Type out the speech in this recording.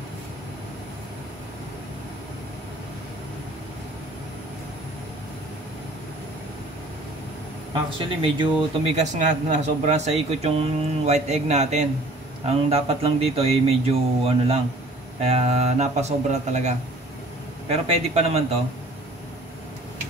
Actually, medyo tumigas nga na sobrang sa ikot yung white egg natin. Ang dapat lang dito ay medyo ano lang. Kaya napasobra talaga. Pero pwede pa naman to.